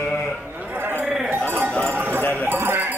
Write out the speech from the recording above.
Tamam, daha giderler.